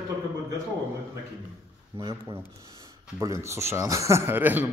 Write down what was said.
Только будет готово, мы накинем. Ну, я понял. Блин, слушай, она реально.